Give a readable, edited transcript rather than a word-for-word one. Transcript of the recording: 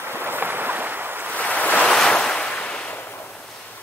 (no speech)